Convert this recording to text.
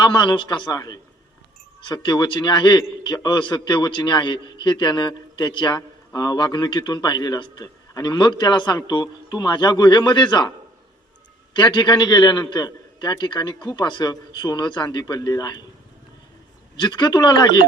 माणूस कसा आहे, सत्यवचनी आहे की असत्यवचनी आहे, हे त्यानं त्याच्या वागणुकीतून पाहिलेलं असतं. आणि मग त्याला सांगतो, तू माझ्या गुहेमध्ये जा. त्या ठिकाणी गेल्यानंतर त्या ठिकाणी खूप असं सोनं चांदी पडलेलं आहे, जितकं तुला लागेल.